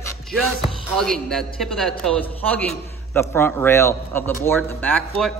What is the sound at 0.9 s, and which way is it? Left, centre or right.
A man's voice, centre.